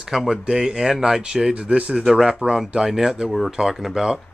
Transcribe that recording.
Come with day and night shades. This is the wraparound dinette that we were talking about.